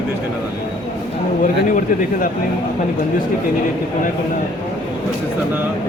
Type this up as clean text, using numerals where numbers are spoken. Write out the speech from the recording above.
निर्देश देण्यात आलेले आहेत. आणि वर्गणीवरती देखील आपण बंदिस्ती केलेली आहे की कोणाकडनं? तसेच त्यांना.